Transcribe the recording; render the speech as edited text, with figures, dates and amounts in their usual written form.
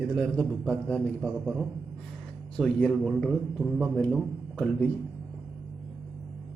இதிலிருந்து book back தான் இன்றைக்கி பார்க்க போகிறோம். ஸோ இயல் 1, துன்பம் வெல்லும் கல்வி.